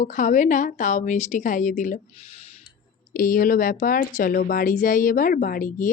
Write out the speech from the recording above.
খাবে না, তাও মিষ্টি খাইয়ে দিল। এই হলো ব্যাপার। চলো বাড়ি যাই এবার, বাড়ি গিয়ে।